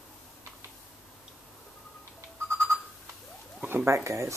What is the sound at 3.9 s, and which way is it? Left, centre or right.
Speech, right.